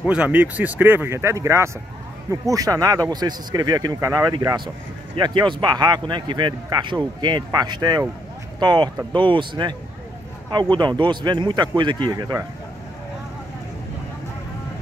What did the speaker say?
Com os amigos, se inscreva, gente, é de graça. Não custa nada você se inscrever aqui no canal, é de graça, ó. E aqui é os barracos, né, que vende cachorro quente, pastel, torta, doce, né? Algodão doce, vende muita coisa aqui, gente, olha.